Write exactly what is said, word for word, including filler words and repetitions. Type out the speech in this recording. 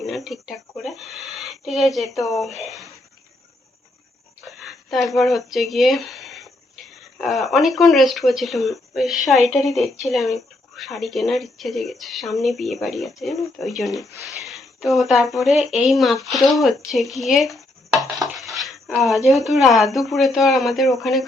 না ঠিকঠাক করে, ঠিক আছে। তো তারপর হচ্ছে গিয়ে অনেকক্ষণ রেস্ট করছিলাম, ওই শাড়ি টাড়ি দেখছিলাম, একটু শাড়ি কেনার ইচ্ছে জেগেছে, সামনে বিয়ে বাড়ি আছে জানো তো, ওই জন্য। তো তারপরে এই মাত্র হচ্ছে গিয়ে যেহেতু রাত দুপুরে তো আর আমাদের ওখানে।